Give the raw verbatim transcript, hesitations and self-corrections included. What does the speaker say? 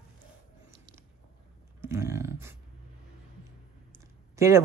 Thế là.